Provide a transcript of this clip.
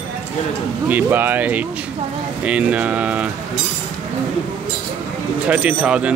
We buy it in 13,000.